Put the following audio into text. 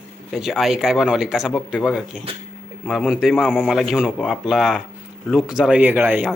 त्याची आई काय बनवली, कसा बघतोय बघा की. मला म्हणतोय, मामा मला घेऊ नको, आपला लुक जरा वेगळा आहे.